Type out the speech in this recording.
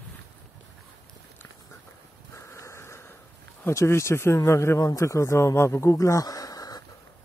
Oczywiście film nagrywam tylko do map Google'a.